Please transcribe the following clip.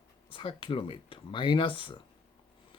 4km 마이너스.